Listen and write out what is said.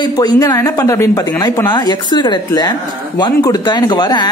இப்போ இங்க நான் என்ன பண்றேன் அப்படின்னு பாத்தீங்கன்னா, இப்போ நான் எக்ஸ் இருக்கிற இடத்துல 1 கொடுத்தா எனக்கு வர